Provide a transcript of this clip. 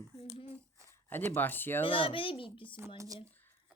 Hı. Hadi başlayalım. Berabere bilirsin bence.